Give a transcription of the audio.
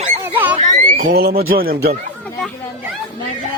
Kovalamacı oynayalım gel. Merdiven.